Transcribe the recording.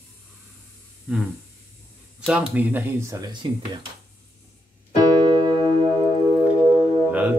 Chang hnihna hi in sa leh sin teh ang. Lal.